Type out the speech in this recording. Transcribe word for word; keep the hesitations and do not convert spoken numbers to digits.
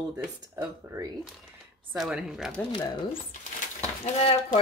Oldest of three. So I went ahead and grabbed them those. And then of course,